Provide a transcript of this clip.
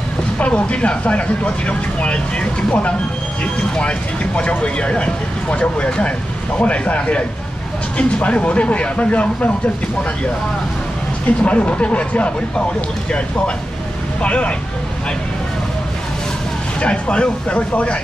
105斤啦，三人去多一两一半来，一个金半当，一个金半，一个金半超过去啊，一个金半超过啊，真系，我来三人起来，一斤100你无得买啊，莫讲这金半当去啊，一斤100你无得买啊，这无你包你无得食，一包来，100了来，来，这100了，来块一包这。